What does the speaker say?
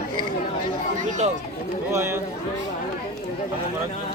વિનાયકમ.